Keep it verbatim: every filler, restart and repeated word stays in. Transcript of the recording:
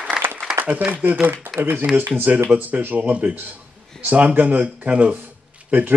I think that, that everything has been said about Special Olympics. So I'm gonna kind of pay